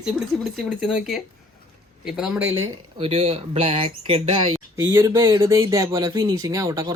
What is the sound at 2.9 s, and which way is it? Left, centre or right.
Speech, centre.